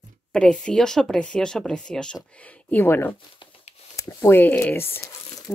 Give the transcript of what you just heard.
Precioso, precioso, precioso. Y bueno, pues.